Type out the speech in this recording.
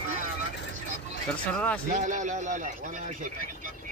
Terserah sih. لا لا لا لا لا ولا شيء.